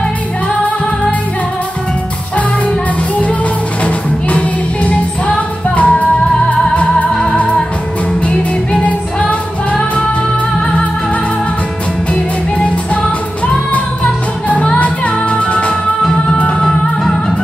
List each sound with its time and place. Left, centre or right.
3.8 s music: left
8.8 s music: left
12.5 s music: left
14.6 s music: left